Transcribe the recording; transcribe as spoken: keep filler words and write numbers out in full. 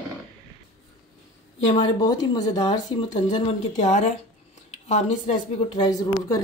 ये हमारे बहुत ही मज़ेदार सी मुतंजन बन के तैयार है। आपने इस रेसिपी को ट्राई ज़रूर करना।